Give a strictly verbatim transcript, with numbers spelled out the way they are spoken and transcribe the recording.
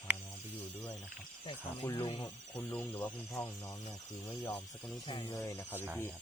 พาน้องไปอยู่ด้วยนะครับ แต่เขาไม่ คุณลุงคุณลุงหรือว่าคุณพ่อของน้องเนี่ยคือไม่ยอมสักนิดนึงเลยนะครับพี่ ใช่ครับ